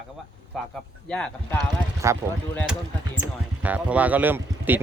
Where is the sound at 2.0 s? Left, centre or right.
Centre.